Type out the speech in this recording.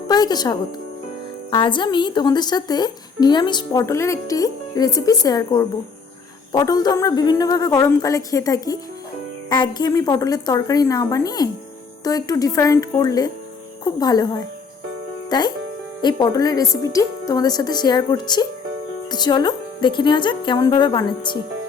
সবাইকে স্বাগত। আজ আমি তোমাদের সাথে নিরামিষ পটলের একটি রেসিপি শেয়ার করব। পটল তো আমরা বিভিন্নভাবে গরমকালে খেয়ে থাকি। একঘেয়েমি পটলের তরকারি না বানিয়ে তো একটু ডিফারেন্ট করলে খুব ভালো হয়। তাই এই পটলের রেসিপিটি তোমাদের সাথে শেয়ার করছি। তো চলো দেখে নেওয়া যাক কেমনভাবে বানাচ্ছি।